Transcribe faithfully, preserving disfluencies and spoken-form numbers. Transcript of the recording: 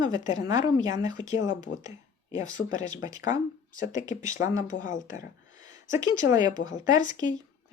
Ветеринаром я не хотіла бути. Я всупереч батькам все-таки пішла на бухгалтера. Закінчила я бухгалтерський.